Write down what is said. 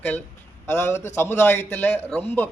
அதாவது சமுதாயத்தில் ரொம்ப.